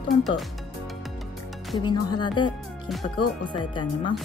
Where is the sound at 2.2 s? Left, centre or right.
Centre.